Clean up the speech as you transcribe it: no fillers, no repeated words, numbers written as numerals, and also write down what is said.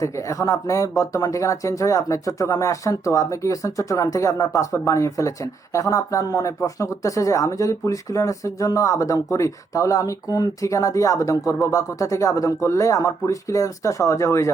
থেকে। এখন আপনি বর্তমান ঠিকানা চেঞ্জ হয়ে আপনি চট্টগ্রামে আসছেন, তো আপনি কি করছেন, চট্টগ্রাম থেকে আপনার পাসপোর্ট বানিয়ে ফেলেছেন। এখন আপনার মনে প্রশ্ন করতেছে যে আমি যদি পুলিশ ক্লিয়ারেন্সের জন্য আবেদন করি তাহলে আমি কোন ঠিকানা দিয়ে আবেদন করব বা কোথা থেকে আবেদন করলে আমার পুলিশ ক্লিয়ারেন্সটা সহজে হয়ে যাবে।